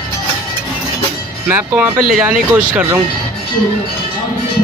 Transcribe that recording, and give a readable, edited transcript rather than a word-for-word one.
मैं आपको वहाँ पे ले जाने की कोशिश कर रहा हूँ।